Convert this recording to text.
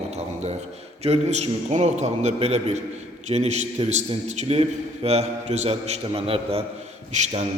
Otağındayıq. Gördüyünüz kimi qonaq otağında belə bir geniş TV stand tikilib və gözəl işləmələrlə işlənilib.